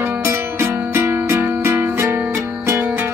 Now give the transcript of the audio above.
(no speech)